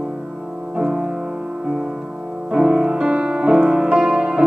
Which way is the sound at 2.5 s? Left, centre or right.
Centre.